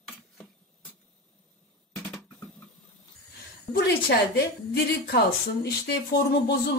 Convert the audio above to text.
Bu reçelde diri kalsın, işte formu bozulmasın.